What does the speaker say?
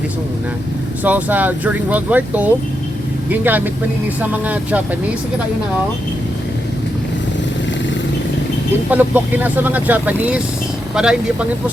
Una. So sa during World War II, gingamit pa nini sa mga Japanese. Kita yun na oh. Ginpalupok kina sa mga Japanese para hindi pang.